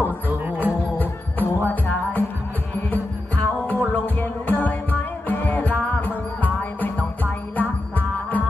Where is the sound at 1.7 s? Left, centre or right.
Left.